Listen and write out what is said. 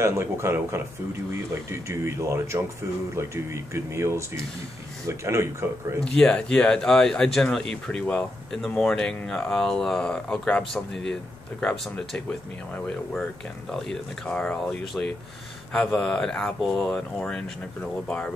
And like what kind of food do you eat? Like, do you eat a lot of junk food? Like, do you eat good meals? Do you like, I know you cook, right? Yeah. I generally eat pretty well. In the morning, I'll grab something to take with me on my way to work, and I'll eat it in the car. I'll usually have an apple, an orange, and a granola bar.